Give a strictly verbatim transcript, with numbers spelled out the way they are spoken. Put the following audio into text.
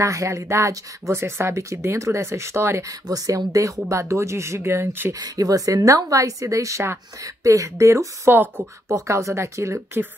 Na realidade, você sabe que dentro dessa história você é um derrubador de gigante e você não vai se deixar perder o foco por causa daquilo que